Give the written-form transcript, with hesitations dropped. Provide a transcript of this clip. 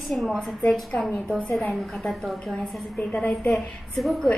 身も撮影期間に同世代の方と共演させていただいて、すごく。